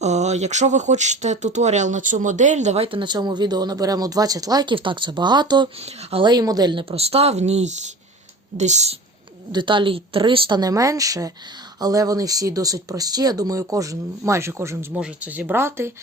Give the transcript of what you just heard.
Якщо ви хочете туторіал на цю модель, давайте на цьому відео наберемо 20 лайків, так, це багато, але і модель непроста, в ній десь деталей 300, не менше, але вони всі досить прості. Я думаю, майже кожен зможе це зібрати.